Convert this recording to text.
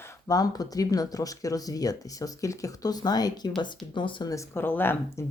Вам потрібно трошки розвіятися, оскільки хто знає, які у вас відносини з королем.